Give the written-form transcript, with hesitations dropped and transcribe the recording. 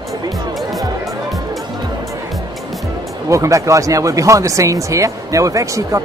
Welcome back, guys. Now we're behind the scenes here. Now we've actually got